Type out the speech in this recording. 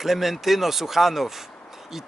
Klementyno Suchanow i